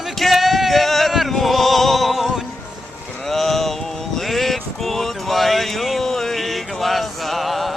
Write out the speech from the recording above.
Гармонь, про улыбку твою и глаза.